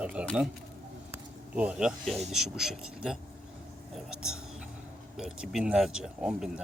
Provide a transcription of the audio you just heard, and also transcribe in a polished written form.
Mantarlarının doğaya yayılışı bu şekilde. Evet. Belki binlerce, on binlerce.